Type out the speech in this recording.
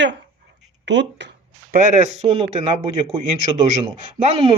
Тут пересунути на будь-яку іншу довжину. В даному